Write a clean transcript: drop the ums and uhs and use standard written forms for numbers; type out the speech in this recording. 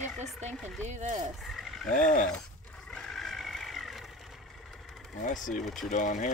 If this thing can do this. Oh. I see what you're doing here.